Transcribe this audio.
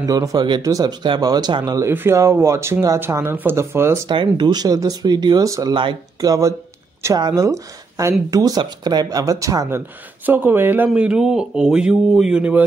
Don't forget to subscribe our channel. If you are watching our channel for the first time, do share this videos, like our channel and do subscribe our channel. So ఒకవేళ మీరు OU university